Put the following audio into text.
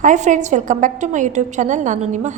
Hi friends, welcome back to my YouTube channel. ನಾನು ನಿಮ್ಮ.